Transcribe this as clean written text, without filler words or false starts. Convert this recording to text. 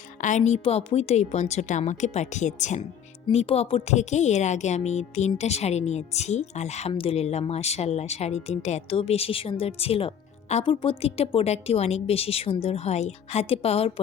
আর নিপু আপুই তো এই পঞ্চটা আমাকে পাঠিয়েছেন। নিপু আপুর থেকে এর আগে আমি 3টা শাড়ি নিয়েছি। আলহামদুলিল্লাহ, মাশাল্লাহ, শাড়ি 3টা এত বেশি সুন্দর ছিল। আপুর প্রত্যেকটা প্রোডাক্টই অনেক বেশি সুন্দর হয় হাতে পাওয়ার পর।